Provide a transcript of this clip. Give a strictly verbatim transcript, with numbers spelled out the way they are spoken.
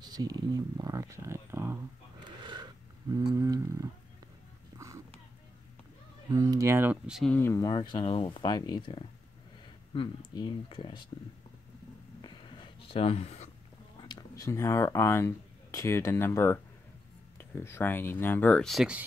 See any marks at all. Hmm. Mm, yeah, I don't see any marks on the level five either. Hmm, interesting. So, so now we're on to the number, for Friday, number six.